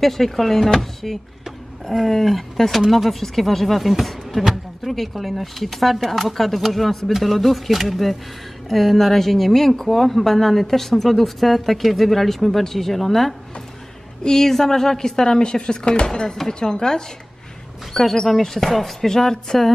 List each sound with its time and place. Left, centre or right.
0.0 s a woman's voice: centre
4.8 s a woman's voice: centre; by 17.0 s left
18.2 s a woman's voice: centre